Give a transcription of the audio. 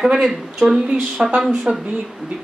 একেবারে 40% দিক।